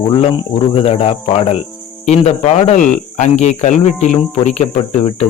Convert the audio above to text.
உள்ளம் உருகுதடா பாடல். இந்த பாடல் அங்கே கல்வெட்டிலும் பொறிக்கப்பட்டு விட்டது.